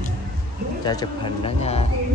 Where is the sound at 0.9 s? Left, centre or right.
Centre.